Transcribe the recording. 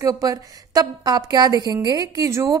के ऊपर, तब आप क्या देखेंगे कि जो